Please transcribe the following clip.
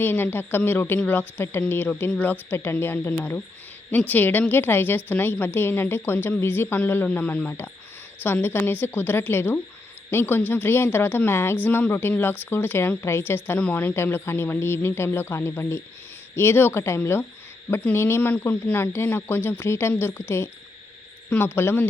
ఏంటంటే అక్క మీ routine vlogs పెట్టండి, రొటీన్ వ్లాగ్స్ పెట్టండి అంటున్నారు. నేను చేయడానికే ట్రై చేస్తున్నా. ఈ మధ్య ఏంటంటే కొంచెం బిజీ పనులలో ఉన్నామన్నమాట. సో అందుకనేసి కుదరట్లేదు. నేను కొంచెం ఫ్రీ అయిన తర్వాత maximum routine vlogs కూడా చేయడానికి ట్రై చేస్తాను. మార్నింగ్ టైంలో కానివ్వండి, ఈవినింగ్ టైంలో కానివ్వండి, ఏదో ఒక టైంలో. బట్ నేనేమనుకుంటున్నా అంటే నాకు కొంచెం ఫ్రీ టైం దొరికితే మా పొలం ఉంది.